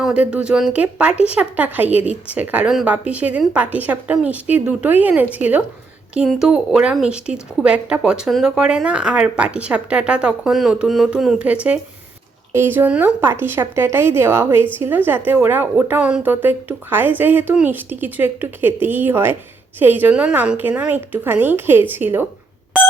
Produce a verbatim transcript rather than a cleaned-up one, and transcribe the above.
ওদের দুজনকে পাটিসাপটা খাইয়ে দিচ্ছে, কারণ বাপি সেদিন পাটিসাপটা মিষ্টি দুটোই এনেছিল, কিন্তু ওরা মিষ্টি খুব একটা পছন্দ করে না, আর পাটিসাপটাটা তখন নতুন নতুন উঠেছে, এই জন্য পাটিসাপটাটাই দেওয়া হয়েছিল যাতে ওরা ওটা অন্তত একটু খায়, যেহেতু মিষ্টি কিছু একটু খেতেই হয়, সেই জন্য নামকে নাম একটুখানিই খেয়েছিল।